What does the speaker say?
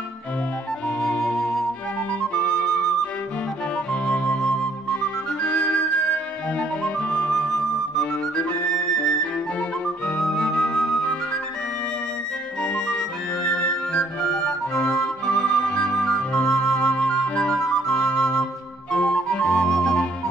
(no speech)